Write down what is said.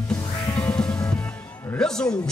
This old.